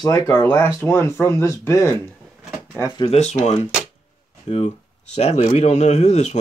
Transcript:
Like our last one from this bin. After this one, who sadly we don't know who this one.